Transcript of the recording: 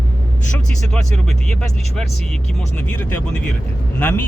Що в цій ситуації робити? Є безліч версій, які можна вірити або не вірити. На мій